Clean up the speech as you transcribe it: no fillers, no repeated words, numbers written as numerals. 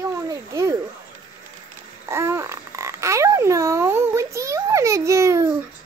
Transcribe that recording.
You want to do? I don't know. What do you want to do?